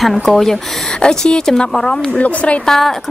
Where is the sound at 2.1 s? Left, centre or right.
Left.